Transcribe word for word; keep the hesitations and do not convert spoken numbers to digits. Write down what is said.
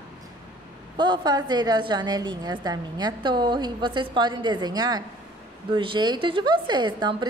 Vou fazer as janelinhas da minha torre. Vocês podem desenhar do jeito de vocês, não precisa.